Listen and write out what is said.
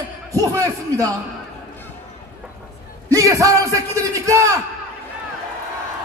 고소했습니다. 이게 사람 새끼들입니까?